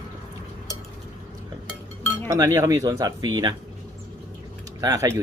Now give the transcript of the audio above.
ข้างในนี่เขามีสวนสัตว์ฟรีนะ ถ้าใครอยู่